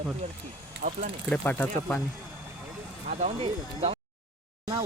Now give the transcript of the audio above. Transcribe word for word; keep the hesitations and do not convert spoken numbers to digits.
इकडे पाटाचं पाणी.